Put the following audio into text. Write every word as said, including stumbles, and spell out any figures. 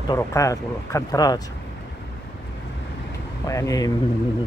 الطرقات والقنطرات، ويعني.